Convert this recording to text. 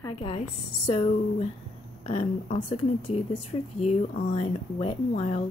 Hi guys, so I'm also going to do this review on Wet n Wild.